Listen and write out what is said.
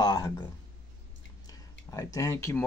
Larga. Aí tem gente que